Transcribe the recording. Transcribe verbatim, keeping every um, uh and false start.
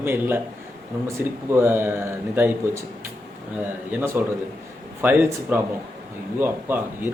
இல்லை, ரொம்ப சிரிப்பு இதாகி போச்சு. என்ன சொல்கிறது, ஃபைல்ஸ் ப்ராப்ளம். ஐயோ அப்பா.